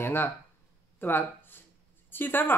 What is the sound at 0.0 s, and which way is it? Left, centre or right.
Speech, left.